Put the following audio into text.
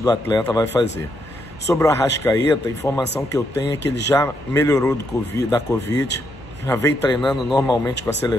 Do atleta vai fazer. Sobre o Arrascaeta, a informação que eu tenho é que ele já melhorou da Covid, já vem treinando normalmente com a seleção.